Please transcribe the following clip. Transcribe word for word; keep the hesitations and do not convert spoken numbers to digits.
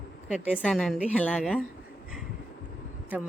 కట్టేశానండి అలాగా.